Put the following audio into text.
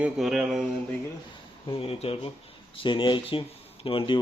കുറയാണെന്നുണ്ടെങ്കിൽ ചിലപ്പോൾ ശനിയാഴ്ചയും വണ്ടി.